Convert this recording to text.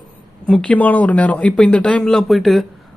முக்கியமான ஒரு நேரம். இப்போ இந்த டைம்லாம் போயிட்டு